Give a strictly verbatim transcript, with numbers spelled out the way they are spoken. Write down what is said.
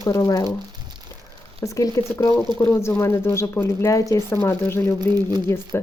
Королеву. Оскільки цукрову кукурудзу у мене дуже полюбляють, я й сама дуже люблю її їсти.